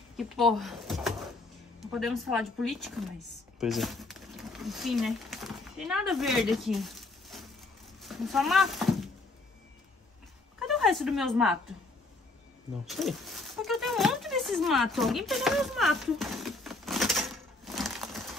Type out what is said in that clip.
Que porra. Não podemos falar de política, mas... Pois é. Enfim, né? Tem nada verde aqui. Tem só mato. Cadê o resto dos meus matos? Não sei. Porque eu tenho um monte desses matos. Alguém pegou meus matos.